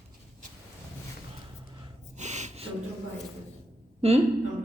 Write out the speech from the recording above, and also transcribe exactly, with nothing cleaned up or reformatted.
Там труба идет. М? Там.